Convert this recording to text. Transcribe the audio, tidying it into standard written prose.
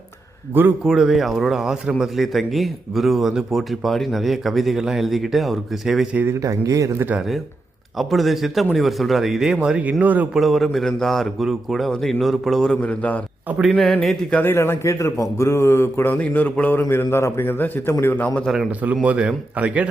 குரு கூடவே அவரோட ஆசிரமத்திலே தங்கி குரு வந்து போற்றி பாடி நிறைய கவிதைகள்லாம் எழுதிக்கிட்டு அவருக்கு சேவை செய்துக்கிட்டு அங்கேயே இருந்துட்டாரு. அப்பொழுது சித்தமுனிவர் சொல்றாரு, இதே மாதிரி இன்னொரு புலவரும் இருந்தார், குரு கூட வந்து இன்னொரு புலவரும் இருந்தார் அப்படின்னு நேத்தி கதையிலலாம் கேட்டிருப்போம். குரு கூட வந்து இன்னொரு புலவரும் இருந்தார் அப்படிங்கிறத சித்தமுனிவர் நாமத்தாரங்கிட்ட சொல்லும் போது அதை கேட்ட.